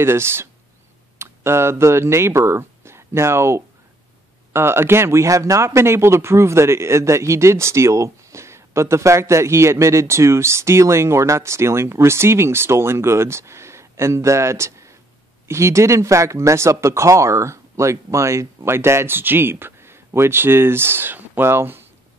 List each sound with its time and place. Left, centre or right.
0.0 s speech: right